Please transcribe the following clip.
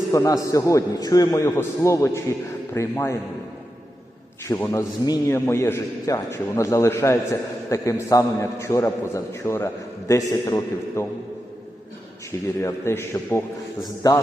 Нас сьогодні, чуємо Його Слово чи приймаємо Його? Чи воно змінює моє життя, чи воно залишається таким самим, як вчора, позавчора, 10 років тому? Чи вірю я в те, що Бог здатний